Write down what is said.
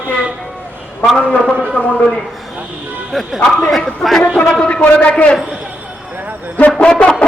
মাননীয় উপদেষ্টা মন্ডলী, আপনি একটু বিবেচনা যদি করে দেখেন যে কত।